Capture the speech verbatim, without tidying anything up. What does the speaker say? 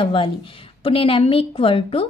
అవ్వాలి. ఇప్పుడు నేను ఎం ఈక్వల్ టు.